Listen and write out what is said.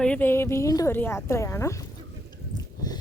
വീണ്ടും ഒരു യാത്രയാണ്.